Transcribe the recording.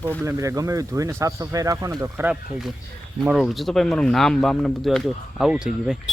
Problem છે, ગમે એવી ધોઈને સાફ સફાઈ રાખો ને તો ખરાબ થઈ જાય. મારું જો તો ભાઈ, મારું નામ બામ ને બધું આ જો આવું થઈ ગયું ભાઈ.